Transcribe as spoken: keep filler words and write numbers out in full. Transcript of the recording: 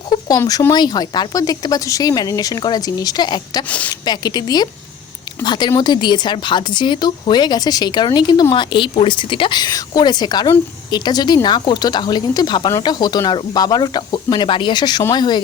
খুব কম সময়ই হয়। তারপর দেখতে পাচ্ছ সেই ম্যারিনেশন করা জিনিসটা একটা প্যাকেটে দিয়ে ভাতের মধ্যে দিয়েছে। আর ভাত যেহেতু হয়ে গেছে সেই কারণেই কিন্তু মা এই পরিস্থিতিটা করেছে, কারণ এটা যদি না করতো তাহলে কিন্তু ভাপানোটা হতো না। আর বাবারও মানে বাড়ি আসার সময় হয়ে।